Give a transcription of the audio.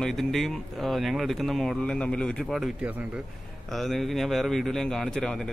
ഇതിന്റെയും ഞങ്ങളെടുക്കുന്ന മോഡലിനും തമ്മിൽ ഒരുപാട് വ്യത്യാസമുണ്ട്. അത് നിങ്ങൾക്ക് ഞാൻ വേറെ വീഡിയോയിൽ ഞാൻ കാണിച്ചു തരാം അതിന്റെ.